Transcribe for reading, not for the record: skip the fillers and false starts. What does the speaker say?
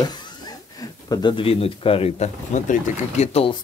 Пододвинуть корыто. Смотрите, какие толстые.